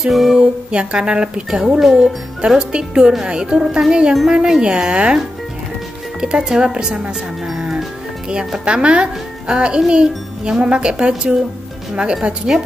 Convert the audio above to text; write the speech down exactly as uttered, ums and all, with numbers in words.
Yang kanan lebih dahulu, terus tidur. Nah, itu urutannya yang mana ya? Ya, kita jawab bersama-sama. Oke, yang pertama uh, ini yang memakai baju. Memakai bajunya.